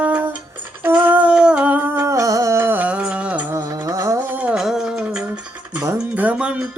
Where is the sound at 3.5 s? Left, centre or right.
Right.